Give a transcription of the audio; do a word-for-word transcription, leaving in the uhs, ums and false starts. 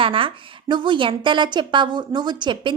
నువ్వు ఎంతలా చెప్పావు? నువ్వు చెప్పింది.